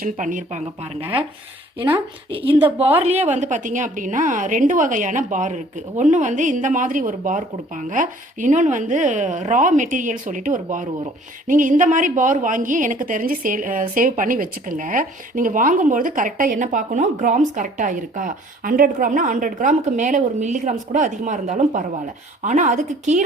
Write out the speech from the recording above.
பண்ணியிருப்பாங்க பாருங்கள். ஏன்னா இந்த பார்லேயே வந்து பார்த்தீங்க அப்படின்னா ரெண்டு வகையான பார் இருக்குது. ஒன்று வந்து இந்த மாதிரி ஒரு பார் கொடுப்பாங்க, இன்னொன்று வந்து ரா மெட்டீரியல் சொல்லிட்டு ஒரு பார் வரும். நீங்கள் இந்த மாதிரி பார் வாங்கி எனக்கு தெரிஞ்சு சேவ் பண்ணி வச்சுக்கோங்க. நீங்கள் வாங்கும்பொழுது கரெக்டாக என்ன பார்க்கணும், கிராம்ஸ் கரெக்டாக இருக்கா. 100 கிராம்னா 100 கிராமுக்கு மேலே ஒரு மில்லி கிராம்ஸ் கூட அதிகமாக இருந்தாலும் பரவாயில்ல. ஆனால் அதுக்கு கீழே